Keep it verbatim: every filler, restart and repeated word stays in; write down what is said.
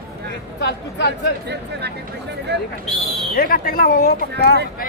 चाल तू चाल चल. एक अटॅकला हो पक्का.